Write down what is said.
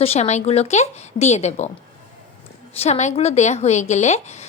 সেমাইগুলোকে দিয়ে দেব। সেমাইগুলো দেয়া হয়ে গেলে।